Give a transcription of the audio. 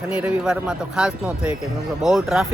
શનિ રવિવારમાં તો ખાસ ન થઈ કે બહુ ટ્રાફિક.